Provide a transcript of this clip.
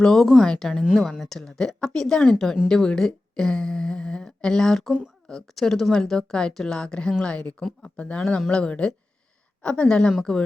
വ്ളോഗുമായിട്ടാണ് ഇന്ന് വന്നിട്ടുള്ളത്. അപ്പോൾ ഇതാണ് കേട്ടോ എന്റെ വീട്. എല്ലാവർക്കും ചെറുതും വലുതൊക്കെ ആയിട്ടുള്ള ആഗ്രഹങ്ങളായിരിക്കും. അപ്പോൾ ഇതാണ് നമ്മളെ വീട്. അപ്പോൾ എന്തായാലും നമുക്ക്.